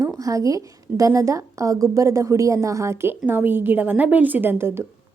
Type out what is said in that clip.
ಹಾಗೆ ದನದ ಗೊಬ್ಬರದ ಹುಡಿಯನ್ನು ಹಾಕಿ ನಾವು ಈ ಗಿಡವನ್ನು ಬೆಳೆಸಿದಂಥದ್ದು.